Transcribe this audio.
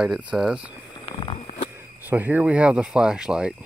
It says. So here we have the flashlight.